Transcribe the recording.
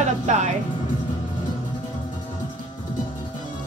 Die.